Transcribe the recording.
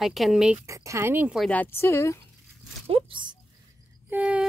I can make canning for that too. Oops.